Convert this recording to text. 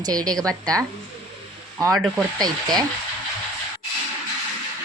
ಇಡೆಗ್ ಬತ್ತ ಆರ್ಡರ್ ಕೊರ್ತ ಇತ್ತೆ.